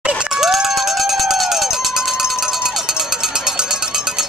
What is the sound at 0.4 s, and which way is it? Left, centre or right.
Crowd, centre.